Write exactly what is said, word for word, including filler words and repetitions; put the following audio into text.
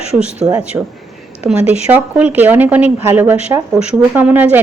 সুস্থ আছো। তোমাদের সকলকে অনেক অনেক ভালোবাসা ও শুভকামনা জানিয়ে।